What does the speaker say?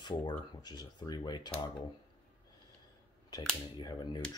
4, which is a three-way toggle. Taking it, you have a neutral.